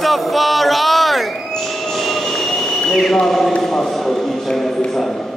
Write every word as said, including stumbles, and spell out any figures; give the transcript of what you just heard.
Rastafari! Make all things possible each and every time.